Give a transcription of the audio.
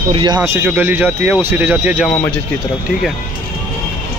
और यहाँ से जो गली जाती है वो सीधे जाती है जामा मस्जिद की तरफ, ठीक है।